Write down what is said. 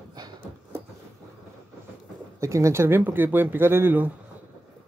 Hay que enganchar bien porque pueden picar el hilo.